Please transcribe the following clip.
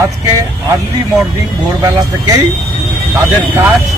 আজকে early morning ভোরবেলা থেকেই তাদের কাজ।